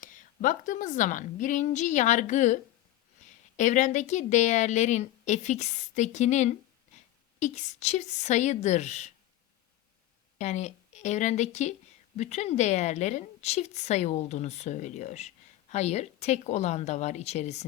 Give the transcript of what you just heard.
Baktığımız zaman birinci yargı evrendeki değerlerin fx'tekinin x çift sayıdır. Yani evrendeki bütün değerlerin çift sayı olduğunu söylüyor. Hayır, tek olan da var içerisinde.